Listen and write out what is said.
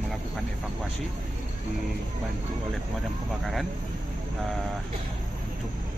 Melakukan evakuasi dibantu oleh pemadam kebakaran untuk.